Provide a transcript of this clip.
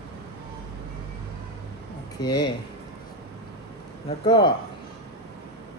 โอเค แล้วก็